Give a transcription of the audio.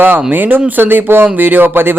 மீண்டும் சந்திப்போம் வீடியோ பதிவு.